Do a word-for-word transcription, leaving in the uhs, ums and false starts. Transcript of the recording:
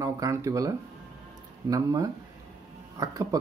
ನಾವು ಕಾಣ್ತೀವಲ್ಲ, ನಮ್ಮ ಅಕ್ಕಪಕ್ಕ.